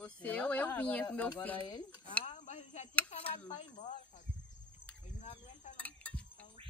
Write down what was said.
Você, eu vinha com meu filho. Ele? Ah, mas ele já tinha acabado para ir embora, sabe? Ele não aguenta não. Então,